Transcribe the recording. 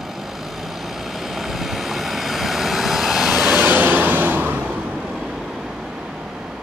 (no speech)